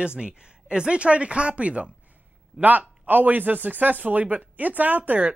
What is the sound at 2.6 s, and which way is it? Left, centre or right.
A man's voice, right.